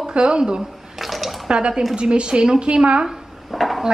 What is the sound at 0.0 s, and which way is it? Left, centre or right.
Speech, right.